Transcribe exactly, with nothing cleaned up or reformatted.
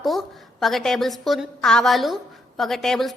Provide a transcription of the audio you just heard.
ఒక table spoon ఆవాలు, ఒక టేబుల్.